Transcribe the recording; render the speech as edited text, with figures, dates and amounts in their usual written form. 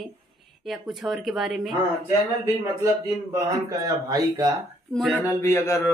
या कुछ और के बारे में। हाँ, चैनल भी मतलब जिन बहन का या भाई का चैनल भी अगर।